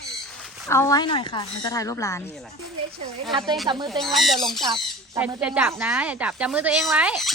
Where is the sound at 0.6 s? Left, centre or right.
Centre.